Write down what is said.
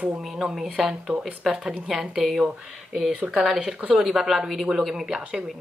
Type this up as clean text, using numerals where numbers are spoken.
Non mi sento esperta di niente, io sul canale cerco solo di parlarvi di quello che mi piace, quindi.